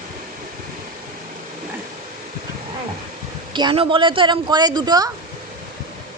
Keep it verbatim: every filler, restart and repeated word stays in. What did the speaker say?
কেন বলে তো এরম করে দুটো?